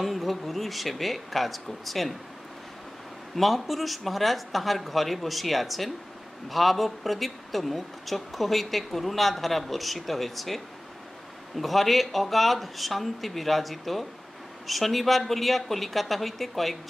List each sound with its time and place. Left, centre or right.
0.0 s speech: centre
3.3 s speech: centre